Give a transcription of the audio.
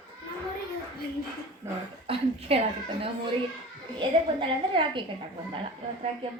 ನೋಡು, ಕೇಳಾಕತ್ತ. ನಮ್ಮ ಊರಿಗೆ ಎದಕ್ಕೆ ಬಂದಾಳ ಅಂದ್ರೆ ರಾಖಿ ಕಟ್ಟಕ್ಕೆ ಬಂದಾಳ. ಇವತ್ತು ರಾಖಿ ಹಬ್ಬ.